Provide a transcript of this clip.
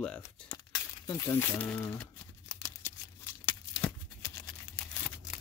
Left. Dun dun dun.